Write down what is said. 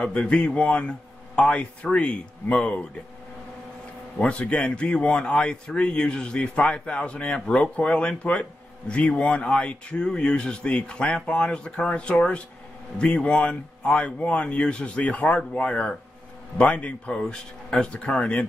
Of the V1I3 mode. Once again, V1I3 uses the 5000 amp Rocoil input. V1I2 uses the clamp on as the current source. V1I1 uses the hardwire binding post as the current